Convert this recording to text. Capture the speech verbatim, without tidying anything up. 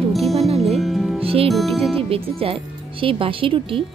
রুটি বানালে সেই রুটি যদি বেঁচে যায়, সেই বাসি রুটি।